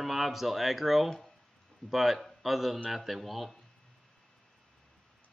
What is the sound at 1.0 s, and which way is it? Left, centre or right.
Speech, centre.